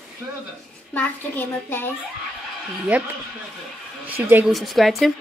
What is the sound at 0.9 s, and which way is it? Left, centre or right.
Speech, left.